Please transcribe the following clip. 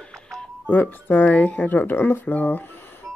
Whoops, sorry, I dropped it on the floor.